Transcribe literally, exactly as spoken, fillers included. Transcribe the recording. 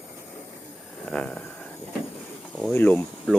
อ่า โอ้ยลมลม